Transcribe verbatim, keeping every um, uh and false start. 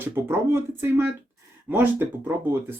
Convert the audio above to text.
Попробувати цей метод, можете попробувати.